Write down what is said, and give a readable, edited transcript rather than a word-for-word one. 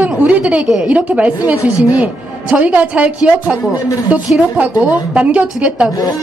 우리들에게 이렇게 말씀해 주시니 저희가 잘 기억하고 또 기록하고 남겨두겠다고.